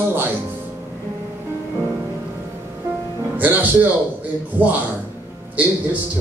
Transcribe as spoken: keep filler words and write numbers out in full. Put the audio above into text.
Life, and I shall inquire in his temple.